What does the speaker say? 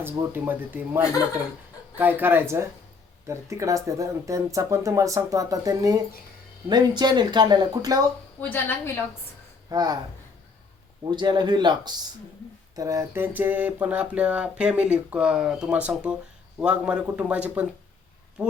बोटीमध्ये ते माल मटेरियल काय करायचं तर तिकडं असते. आणि त्यांचा पण तुम्हाला सांगतो, आता त्यांनी नवीन चॅनेल काढलेला आहे. कुठला हो? उजाला व्लॉग्स. हा, उजाला व्लॉग्स. तर त्यांचे पण आपल्या फॅमिली, तुम्हाला सांगतो, वाघमारे कुटुंबाचे पण.